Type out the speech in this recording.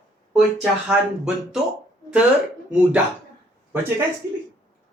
Pecahan bentuk termudah. Bacakan sekali.